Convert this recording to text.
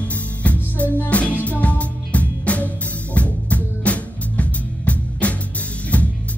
Said now she's gone away for good.